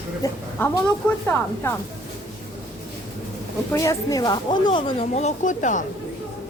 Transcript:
А молоко там, там. Пояснила. Оно воно, молоко там.